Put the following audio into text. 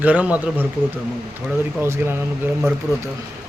गरम मात्र भरपूर होतं. मग थोडा जरी पाऊस गेला ना, मग गरम भरपूर होतं.